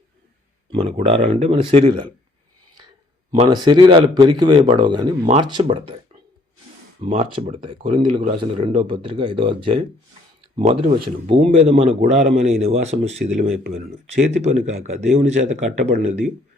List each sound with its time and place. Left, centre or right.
0.7 s speech: right
3.3 s speech: right
7.0 s speech: right